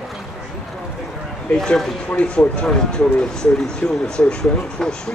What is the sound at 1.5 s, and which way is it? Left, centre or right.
Speech, centre.